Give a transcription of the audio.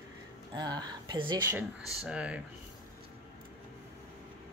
position. So.